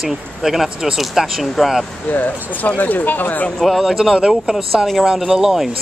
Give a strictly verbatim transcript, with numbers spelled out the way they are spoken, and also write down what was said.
They're going to have to do a sort of dash and grab. Yeah, what time they do it come out? Well, I don't know, they're all kind of standing around in a line.